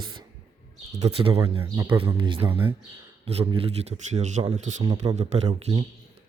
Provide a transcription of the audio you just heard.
Zdecydowanie na pewno mniej znany. Dużo mniej ludzi tu przyjeżdża, ale to są naprawdę perełki.